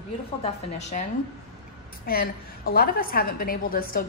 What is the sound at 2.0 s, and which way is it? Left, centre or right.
A woman's voice, left.